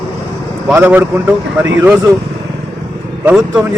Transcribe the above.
బాధపడుకుంటూ మరి ఈరోజు ప్రభుత్వం.